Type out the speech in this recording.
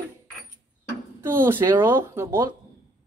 2-0 na bolt.